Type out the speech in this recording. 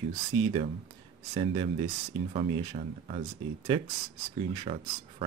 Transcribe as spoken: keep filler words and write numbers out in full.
You see them, send them this information as a text, screenshots.